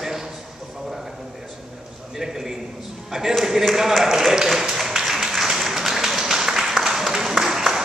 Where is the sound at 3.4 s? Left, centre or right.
Centre.